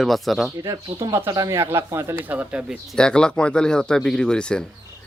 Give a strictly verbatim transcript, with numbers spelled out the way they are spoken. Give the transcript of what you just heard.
বাচ্চাটা? এটার প্রথম বাচ্চাটা আমি এক লাখ পঁয়তাল্লিশ হাজার টাকা বেচছি। এক লাখ পঁয়তাল্লিশ হাজার টাকা বিক্রি করেছেন।